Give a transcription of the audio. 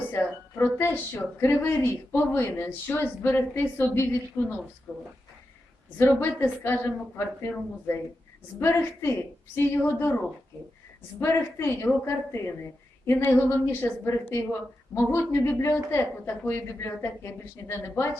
Про те, що Кривий Ріг повинен щось зберегти собі від Куновського, зробити, скажімо, квартиру музей, зберегти всі його доробки, зберегти його картини і найголовніше зберегти його могутню бібліотеку. Такої бібліотеки я більш ніде не бачила.